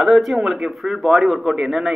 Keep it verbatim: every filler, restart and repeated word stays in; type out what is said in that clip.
அதை வச்சு உங்களுக்கு full body work out என்னென்ன.